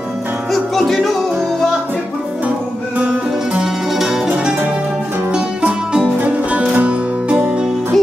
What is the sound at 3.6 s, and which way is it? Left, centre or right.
Music, centre.